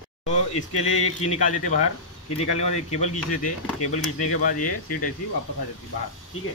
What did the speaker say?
तो इसके लिए ये की निकाल देते बाहर, की निकालने के बाद ये केबल खींच लेते, केबल खींचने के बाद ये सीट ऐसी वापस आ जाती है बाहर, ठीक है।